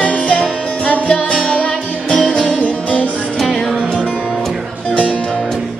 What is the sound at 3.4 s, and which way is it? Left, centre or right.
Music, centre.